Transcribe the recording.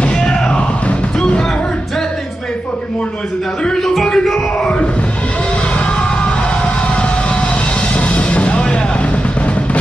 Yeah! Dude, I heard dead things made fucking more noise than that. Let me hear some fucking noise! Hell yeah!